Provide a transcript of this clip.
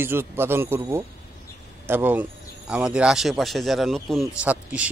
বীজ উৎপাদন করব এবং আমাদের আশেপাশে যারা নতুন ছাদ কৃষি।